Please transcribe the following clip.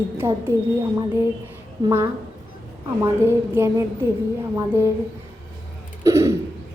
বিদ্যার দেবী আমাদের মা, আমাদের জ্ঞানের দেবী, আমাদের।